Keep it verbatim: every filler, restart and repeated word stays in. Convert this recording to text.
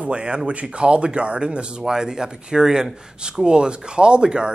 Land, which he called the garden. This is why the Epicurean school is called the garden.